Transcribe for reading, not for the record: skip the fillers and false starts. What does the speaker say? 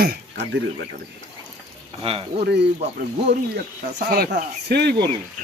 কাদের বেটারে। হ্যাঁ। ওরে বাপরে, গরু একটা সাদা। সেই গরু।